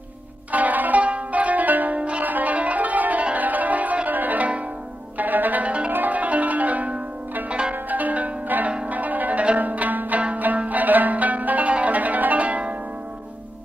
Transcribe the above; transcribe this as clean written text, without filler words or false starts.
(no speech)